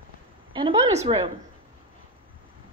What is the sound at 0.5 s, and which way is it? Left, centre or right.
Speech, centre.